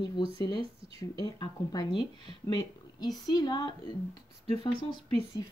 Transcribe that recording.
Niveau céleste, tu es accompagné. Mais ici, là, de façon spécifique,